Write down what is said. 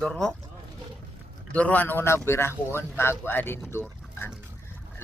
Durho. Durho an una birahon bago adin an.